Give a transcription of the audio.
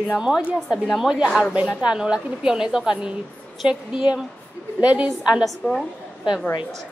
1 71 45, lakini pia unaweza ukani check DM ladies_favorite.